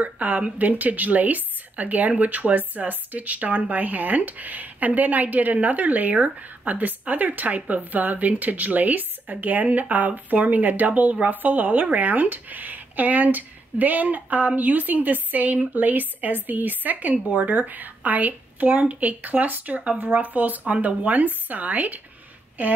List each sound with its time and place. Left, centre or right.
0.0 s a woman's voice: right